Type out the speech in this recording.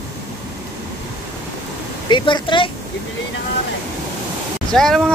Paper tray? Bibili na nga rin. So ayan mga